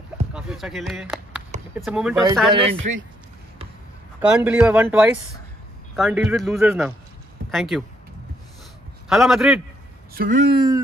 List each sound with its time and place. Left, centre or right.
0.3 s speech: centre
2.5 s speech: centre
4.2 s speech: centre
9.1 s speech: centre
10.1 s speech: right